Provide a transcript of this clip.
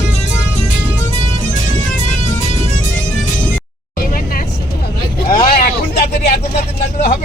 এবার নাচ শুরু হবে। হ্যাঁ, এখন তাড়াতাড়ি, এত তাড়াতাড়ি নাচলে হবে।